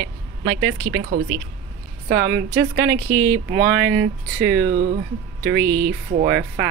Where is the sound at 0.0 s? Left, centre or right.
Right.